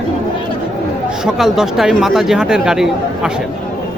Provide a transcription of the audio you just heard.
সকাল 10টায় মাতাজিহাটের গাড়ি আসে।